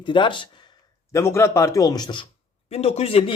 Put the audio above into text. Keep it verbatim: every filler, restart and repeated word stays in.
İktidar Demokrat Parti olmuştur. bin dokuz yüz elli.